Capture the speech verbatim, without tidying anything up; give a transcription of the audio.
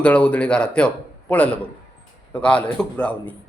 उदळ उदळी घरात ठेव, पळलं बघ. तो का आलं ब्रावनी.